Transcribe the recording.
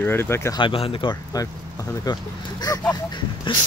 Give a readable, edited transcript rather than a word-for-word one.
You ready, Becca? Hide behind the car. Hide behind the car.